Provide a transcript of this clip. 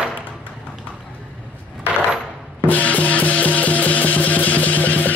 (no speech)